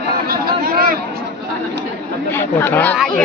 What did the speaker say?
कोठार।